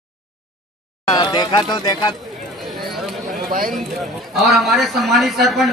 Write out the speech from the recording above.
देखा तो देखा। और हमारे सम्मानित सरपंच।